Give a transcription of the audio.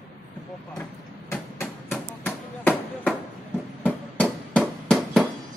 Опа.